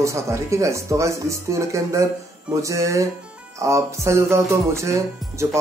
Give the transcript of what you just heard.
डोसा था, ठीक है गाइस। तो गाइस इस तीनों के अंदर मुझे आप सच बताओ तो मुझे जो।